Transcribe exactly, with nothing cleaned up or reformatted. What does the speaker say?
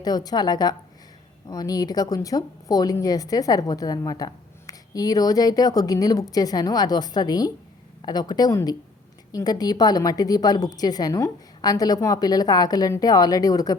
వచ్చో అలాగా నీట్గా కొంచెం ఫోల్డింగ్ చేస్తే సరిపోతుంది అనమాట. ఈ రోజైతే ఒక గిన్నెలు బుక్ చేశాను, అది వస్తుంది, అది ఒకటే ఉంది. ఇంకా దీపాలు, మట్టి దీపాలు బుక్ చేశాను. అంతలోపు మా పిల్లలకి ఆకలి అంటే ఆల్రెడీ ఉడక.